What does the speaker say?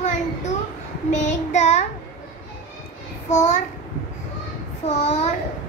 Want to make the four.